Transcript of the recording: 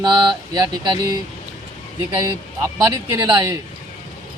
या ठिकाणी जे काही अपमानित केलेलं आहे.